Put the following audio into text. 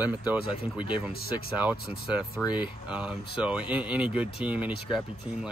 Limit those. I think we gave them 6 outs instead of 3. So any good team, any scrappy team.